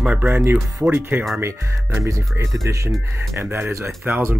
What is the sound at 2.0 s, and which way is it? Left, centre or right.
Speech, right.